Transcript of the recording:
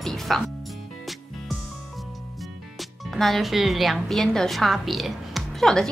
地方。那就是两边的差别，不晓得。